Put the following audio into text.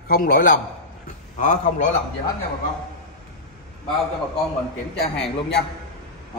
Không lỗi lầm. Đó, không lỗi lầm gì hết nha bà con. Bao cho bà con mình kiểm tra hàng luôn nha.